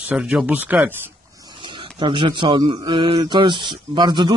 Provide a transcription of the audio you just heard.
Sergio Busquets. Także co, to jest bardzo duży.